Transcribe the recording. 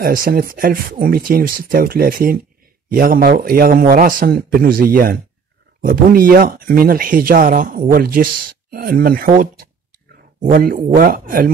سنة 1236 يغمراسن بن زيان، وبني من الحجارة والجص المنحوت.